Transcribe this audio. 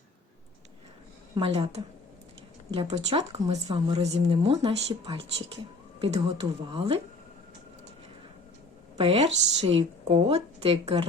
Малята, для початку ми з вами розімнемо наші пальчики. Підготували. Перший котик.